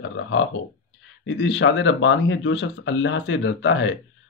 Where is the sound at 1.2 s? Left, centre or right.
Left.